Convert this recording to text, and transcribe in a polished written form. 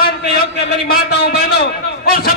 के योग्य मेरी माताओं बहनों और सब।